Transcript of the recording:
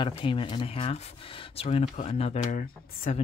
A payment and a half. So we're going to put another